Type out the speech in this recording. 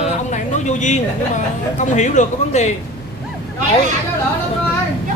Ông này nói vô duyên nhưng mà không hiểu được cái vấn đề.